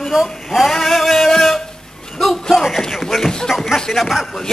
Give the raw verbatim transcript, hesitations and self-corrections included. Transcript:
Go. No talk. You will stop messing about, will you?